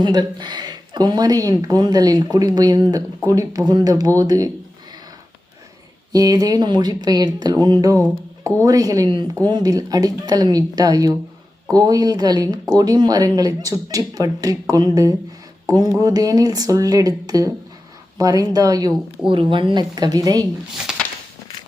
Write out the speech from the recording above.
கூந்தல் குமரியின் கூந்தலில் குடிபுகுந்தபோது ஏதேனும் மொழிபெயர்த்தல் உண்டோ? கூரைகளின் கூம்பில் அடித்தளம் இட்டாயோ? கோயில்களின் கொடிமரங்களைச் சுற்றிப் பற்றிக் கொண்டு குங்குதேனில் சொல்லெடுத்து வரைந்தாயோ ஒரு வண்ணக் கவிதை?